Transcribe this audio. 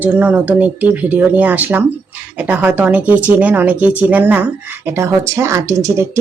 জন্য নতুন একটি ভিডিও নিয়ে আসলাম। এটা হয়তো অনেকেই চিনেন, অনেকেই চিনেন না। এটা হচ্ছে 8 ইঞ্চির একটি।